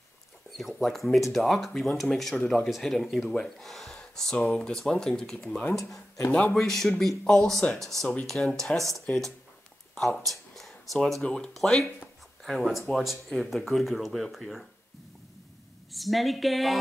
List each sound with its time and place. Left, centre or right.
0.6 s speech: centre
2.3 s speech: centre
2.6 s speech: centre
5.8 s speech: left
6.5 s speech: centre
9.1 s speech: left
9.9 s speech: centre
11.2 s speech: centre
15.9 s speech: centre